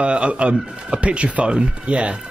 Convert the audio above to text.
A picture phone. Yeah.